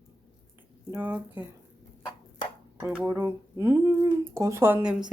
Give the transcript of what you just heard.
이렇게 골고루 고소한 냄새.